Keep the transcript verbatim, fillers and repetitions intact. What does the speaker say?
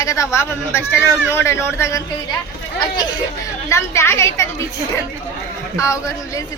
ಅದಾವ mummy, bus stand ಒಳಗೆ ನೋಡ ನೋಡ್ದಾಗ ಅಂತ ಹೇಳಿದೆ. ಆಕಿ ನಮ್ ಬ್ಯಾಗ್ ಐತಲ್ಲಿ ಅವಾಗ.